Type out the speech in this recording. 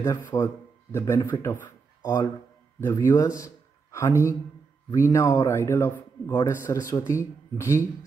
For the benefit of all the viewers, honey, Veena or idol of Goddess Saraswati, ghee,